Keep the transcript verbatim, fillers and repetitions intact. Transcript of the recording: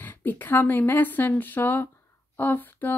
Become a messenger of the